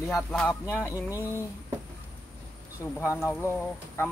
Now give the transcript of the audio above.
Lihat lahapnya ini, subhanallah.